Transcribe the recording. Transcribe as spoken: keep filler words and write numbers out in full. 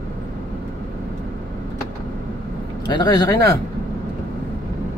Sakay na kayo, sakay na.